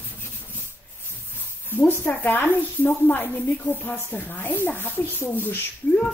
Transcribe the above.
Muss da gar nicht nochmal in die Mikropaste rein, da habe ich so ein Gespür.